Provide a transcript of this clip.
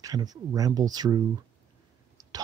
Kind of ramble through.